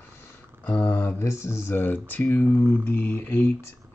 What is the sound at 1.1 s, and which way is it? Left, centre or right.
Speech, left.